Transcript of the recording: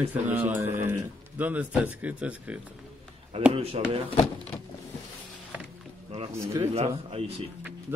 No, ¿dónde está escrito? Escrito. Escrito. Ahí sí.